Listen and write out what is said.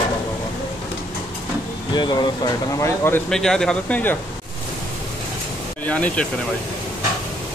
ये ज़बरदस्त आइटम है भाई। और इसमें क्या है दिखा सकते हैं क्या? बिरयानी चेक करें भाई।